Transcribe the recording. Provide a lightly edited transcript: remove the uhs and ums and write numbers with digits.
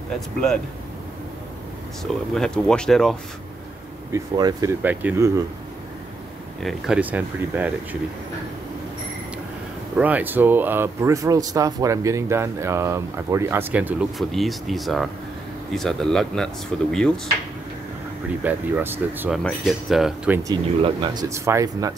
That's blood. So I'm gonna have to wash that off before I fit it back in. Ooh. Yeah, he cut his hand pretty bad actually. Right, so peripheral stuff, what I'm getting done, I've already asked Ken to look for these. These are the lug nuts for the wheels. Pretty badly rusted, so I might get 20 new lug nuts. It's 5 nuts.